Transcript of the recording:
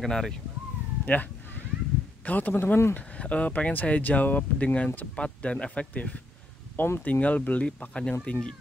Kenari? Ya, kalau teman-teman pengen saya jawab dengan cepat dan efektif, Om tinggal beli pakan yang tinggi.